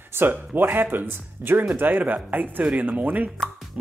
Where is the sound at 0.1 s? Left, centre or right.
Right.